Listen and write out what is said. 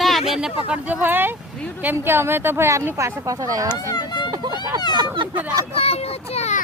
આ બેનને પકડજો ભાઈ, કેમ કે અમે તો ભાઈ આમની પાસે પાછળ આવ્યા છીએ.